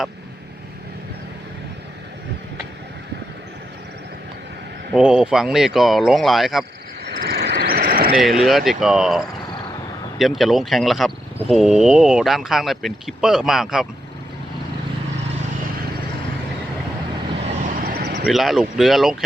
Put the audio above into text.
โอ้ ฝั่งนี้ก็ลงหลายครับ นี่เรือตี้ก็เตรียมจะลงแข่งแล้วครับ โอ้โห ด้านข้างนั่นเป๋นคีปเปอร์มากครับ เวลาลูกเรือลงแข